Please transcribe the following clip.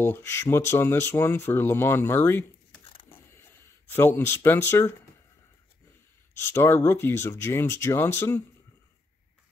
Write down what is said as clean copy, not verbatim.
Schmutz on this one for Lamond Murray. Felton Spencer. Star rookies of James Johnson.